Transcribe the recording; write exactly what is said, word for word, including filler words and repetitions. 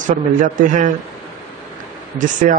मिल जाते हैं, जिससे।